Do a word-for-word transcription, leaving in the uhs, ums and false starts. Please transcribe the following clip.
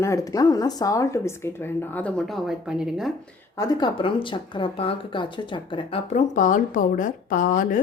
எடுத்துக்கலாம். ஆனால் salt biscuit வேண்டாம், அதை மட்டும் அவாய்ட் பண்ணிடுங்க. அதுக்கப்புறம் சர்க்கரை, பாக்கு காய்ச்ச சர்க்கரை, அப்புறம் பால் பவுடர், பால்.